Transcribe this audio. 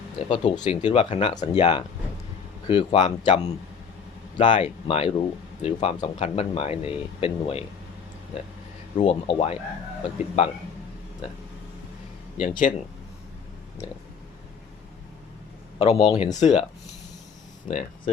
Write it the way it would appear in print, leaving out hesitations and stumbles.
เพราะถูกสิ่งที่เรียกว่าฆนสัญญา คือความจำ ได้หมายรู้หรือความสำคัญมั่นหมายในเป็นหน่วย นะรวมเอาไว้มันปิดบัง นะ อย่างเช่น นะ เรามองเห็นเสื้อ นะเ